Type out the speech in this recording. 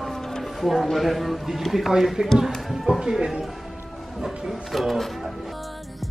For whatever. Did you pick all your pictures? Okay, Eddie. Okay, so.